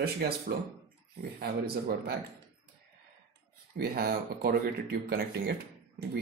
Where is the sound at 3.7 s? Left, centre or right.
Right.